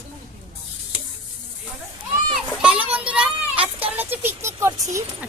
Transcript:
Hello বন্ধুরা, আজকে আমরা হচ্ছে পিকনিক করছি।